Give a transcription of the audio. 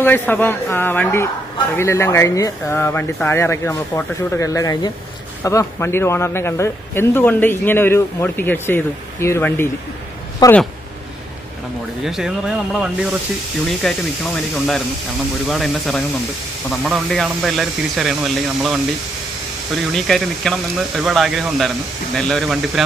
Guys, അപ്പം വണ്ടി റിവീലെല്ലാം കഴിഞ്ഞ് വണ്ടി താഴെ ഇറക്കി നമ്മൾ ഫോട്ടോഷൂട്ടൊക്കെ എല്ലാം കഴിഞ്ഞ് അപ്പോൾ വണ്ടിയുടെ ഓണറിനെ കണ്ട് എന്തുകൊണ്ട് ഇങ്ങനെ ഒരു മോഡിഫിക്കേഷൻ ചെയ്തു ഈ ഒരു വണ്ടിയിൽ പറഞ്ഞോ. എടാ, മോഡിഫിക്കേഷൻ ചെയ്തെന്ന് പറഞ്ഞാൽ നമ്മുടെ വണ്ടി കുറച്ച് യുണീക്കായിട്ട് നിൽക്കണമെന്ന് എനിക്കുണ്ടായിരുന്നു. കാരണം ഒരുപാട് NS ഇറങ്ങുന്നുണ്ട്. അപ്പോൾ നമ്മുടെ വണ്ടി കാണുമ്പോൾ എല്ലാവരും തിരിച്ചറിയണം, അല്ലെങ്കിൽ നമ്മളെ വണ്ടി ഒരു യുണീക്കായിട്ട് നിൽക്കണം എന്ന് ഒരുപാട് ആഗ്രഹം ഉണ്ടായിരുന്നു. പിന്നെ എല്ലാവരും വണ്ടി.